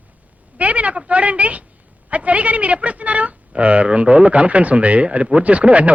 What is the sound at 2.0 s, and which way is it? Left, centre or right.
A woman's voice, right.